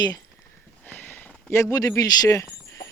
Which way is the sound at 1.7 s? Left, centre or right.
Left.